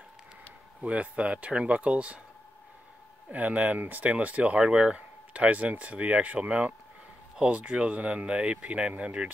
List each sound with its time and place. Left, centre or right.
0.7 s speech: centre
3.3 s speech: right